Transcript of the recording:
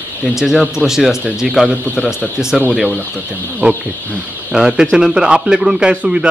त्यांच्या ज्या प्रोसेस असतात, जे कागदपत्र असतात ते सर्व द्यावं लागतात त्यांना. ओके. त्याच्यानंतर आपल्याकडून काय सुविधा?